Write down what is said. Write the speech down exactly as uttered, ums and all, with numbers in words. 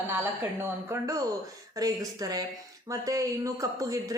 ನಾಲ್ಕು ಕಣ್ಣು ಅಂದ್ಕೊಂಡು ರೇಗಿಸ್ತಾರೆ. ಮತ್ತು ಇನ್ನು ಕಪ್ಪಗಿದ್ರೆ.